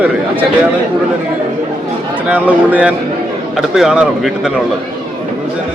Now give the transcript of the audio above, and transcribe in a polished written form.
അച്ഛന്റെയാണ് കൂടുതൽ എനിക്ക്, അച്ഛനാണല്ലോ കൂടുതൽ ഞാൻ അടുത്ത് കാണാറുള്ളൂ, വീട്ടിൽ തന്നെ ഉള്ളത്. അതുകൊണ്ട് തന്നെ.